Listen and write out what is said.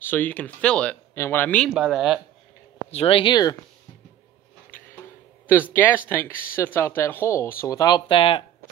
so you can fill it. And what I mean by that is right here, this gas tank sits out that hole. So without that